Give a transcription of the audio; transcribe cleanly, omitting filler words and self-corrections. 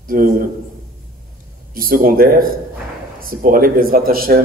Du secondaire, c'est pour aller Bezrat Hashem.